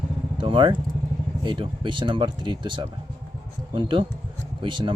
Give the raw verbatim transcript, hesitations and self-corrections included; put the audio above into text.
তোমাৰ এইটো question number থ্ৰীটো চাবা। কোনটো কুৱেশ্যন?